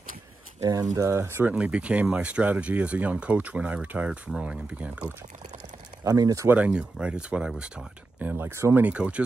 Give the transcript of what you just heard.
And certainly became my strategy as a young coach when I retired from rowing and began coaching. I mean, it's what I knew, right? It's what I was taught. And like so many coaches,